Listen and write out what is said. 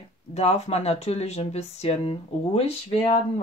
Darf man natürlich ein bisschen ruhig werden.